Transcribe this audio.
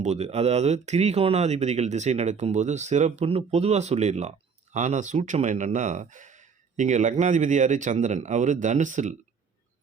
அதாவது திரிகோணாதிபதிகள் திசை நடக்கும்போது சிறப்புன்னு பொதுவாக சொல்லிடலாம். ஆனால் சூட்சமம் என்னென்னா, இங்கே லக்னாதிபதி யார்? சந்திரன். அவர் தனுசில்.